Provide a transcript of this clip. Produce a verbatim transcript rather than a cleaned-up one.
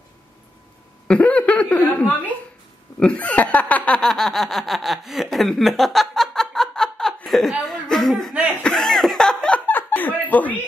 You love mommy? No. I will break his neck. Want a treat?